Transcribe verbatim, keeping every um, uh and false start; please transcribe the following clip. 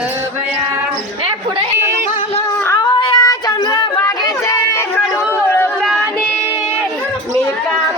बया. ए पुढे. अहो या चंद्रभागेचे कडूळ पाणी मी का.